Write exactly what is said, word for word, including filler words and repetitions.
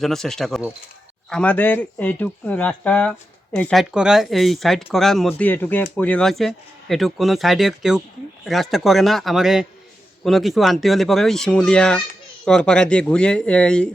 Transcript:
জন্য চেষ্টা করব। আমাদের এইটুক রাস্তা এই সাইড করা, এই সাইড করার মধ্যে এটুকু পড়ে রয়েছে। এটুক কোনো সাইডে কেউ রাস্তা করে না। আমারে কোনো কিছু আনতে হলে পরে ওই শিমুলিয়া চরপাড়া দিয়ে ঘুরিয়ে এই।